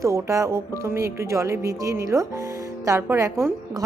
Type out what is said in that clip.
তো ওটা ও প্রথমে একটু জলে ভিজিয়ে নিল, তারপর এখন।